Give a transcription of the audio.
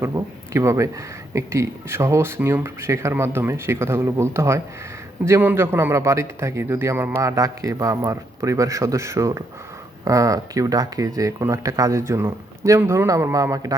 করব কীভাবে একটি সহজ নিয়ম শেখার মাধ্যমে সেই কথাগুলো বলতে হয়। যেমন যখন আমরা বাড়িতে থাকি, যদি আমার মা ডাকে বা আমার পরিবারের সদস্যর কেউ ডাকে যে কোনো একটা কাজের জন্য, যেমন ধরুন আমার মা আমাকে।